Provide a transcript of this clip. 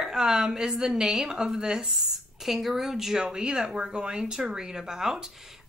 Is the name of this kangaroo Joey that we're going to read about.